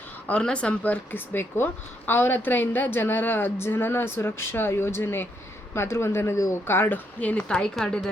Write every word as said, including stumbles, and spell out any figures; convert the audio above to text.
ಅವ್ರನ್ನ ಸಂಪರ್ಕಿಸಬೇಕು. ಅವ್ರ ಹತ್ರದಿಂದ ಜನರ ಜನನ ಸುರಕ್ಷಾ ಯೋಜನೆ ಮಾತೃವಂದನದು ಕಾರ್ಡ್ ಏನು ತಾಯಿ ಕಾರ್ಡ್ ಇದೆ.